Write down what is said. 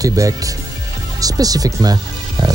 Québec, spécifiquement.